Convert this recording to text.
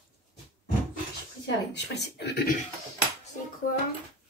اش بغيتي راه اش بغيتي؟ C'est quoi?